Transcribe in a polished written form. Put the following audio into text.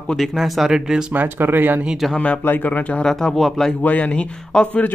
आपको देखना है सारे डिटेल्स मैच कर रहे हैं या नहीं, जहां मैं अप्लाई करना चाह रहा था वो अप्लाई हुआ या नहीं, और फिर।